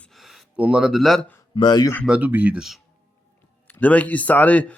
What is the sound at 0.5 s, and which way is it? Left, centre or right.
Speech, right.